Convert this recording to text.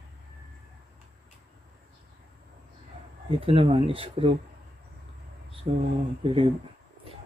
Ito naman screw. So,